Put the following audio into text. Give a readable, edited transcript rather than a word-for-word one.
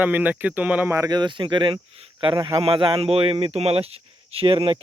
मी नक्की तुम्हाला मार्गदर्शन करेन, कारण हा माझा अनुभव आहे, मी तुम्हाला शेअर नक्की.